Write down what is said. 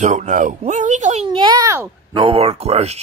Don't know. Where are we going now? No more questions.